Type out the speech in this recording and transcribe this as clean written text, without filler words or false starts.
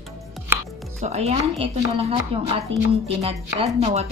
So, ayan, ito na lahat yung ating tinadtad na.